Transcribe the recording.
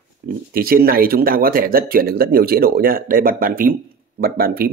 Thì trên này chúng ta có thể rất chuyển được rất nhiều chế độ nhá. Đây, bật bàn phím, bật bàn phím.